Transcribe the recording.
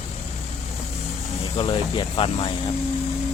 นี่ก็เลยเปลี่ยนฟันใหม่ครับ